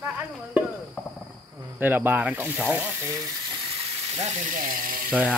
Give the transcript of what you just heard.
Đây là bà đang cõng cháu. Rồi.